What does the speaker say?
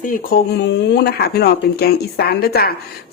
ซี่โครงหมูนะคะ พี่น้องเป็นแกงอีสานเด้อจ้า